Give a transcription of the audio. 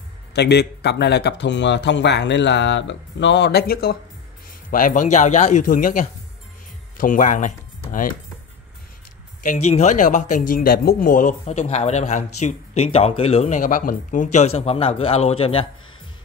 Đặc biệt cặp này là cặp thùng thông vàng nên là nó đắt nhất các bác. Và em vẫn giao giá yêu thương nhất nha. Thùng vàng này. Đấy. Càng zin hết nha các bác, càng zin đẹp mút mùa luôn. Nói chung hàng bên em hàng siêu tuyển chọn kỹ lưỡng nên các bác mình muốn chơi sản phẩm nào cứ alo cho em nha.